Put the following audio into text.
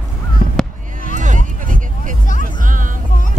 Yeah, anybody gets kisses but Mom.